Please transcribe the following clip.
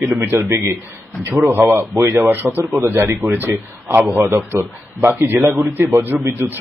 Kilometre বেগে ঝোড়ো হাওয়া বয়ে যাওয়ার সতর্কতা জারি করেছে আবহাওয়া দপ্তর। বাকি জেলাগুলিতে বজ্রবিদ্যুৎ।